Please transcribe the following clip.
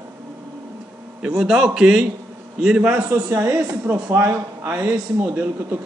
Eu vou dar OK e ele vai associar esse profile a esse modelo que eu estou.